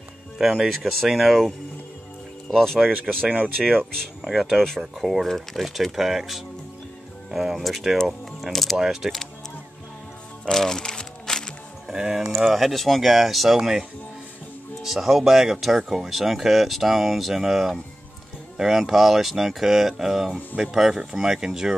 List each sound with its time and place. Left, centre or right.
0.4 s speech: centre
2.4 s speech: centre
8.3 s music: centre
8.7 s speech: centre
10.4 s music: centre
11.9 s speech: centre